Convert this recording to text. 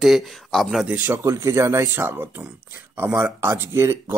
আপনাদের সকলকে জানাই স্বাগতম। আমার আজকের।